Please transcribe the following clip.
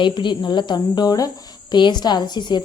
கைப்பிடி நல்லா தண்டோட பேஸ்ட்டாக அரைச்சி சேர்த்து.